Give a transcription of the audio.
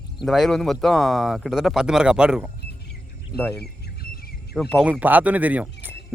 இந்த வயல் வந்து மொத்தம் கிட்டத்தட்ட 10 மர காப்பாடு இருக்கும் இந்த வயல். இப்போ உங்களுக்கு பார்த்தோன்னே தெரியும்.